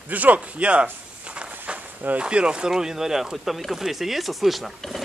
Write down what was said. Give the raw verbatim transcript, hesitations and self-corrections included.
Движок я первого-второго января, хоть там и компрессия есть, вот слышно.